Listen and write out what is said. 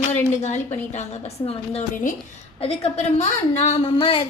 ரெண்டு காலி பண்ணிட்டாங்க பசங்க வந்த உடனே. அதுக்கப்புறமா நான் மம்மா.